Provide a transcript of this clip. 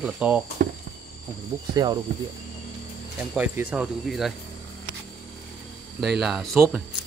Là to, không phải bốc xeo đâu quý vị ạ. Em quay phía sau cho quý vị đây. Đây là xốp này.